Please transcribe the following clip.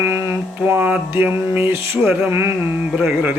ത്വാദ്യം ഈശ്വരം പ്രകൃതി.